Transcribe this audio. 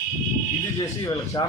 ఇది చేసి వీళ్ళకి చాలా.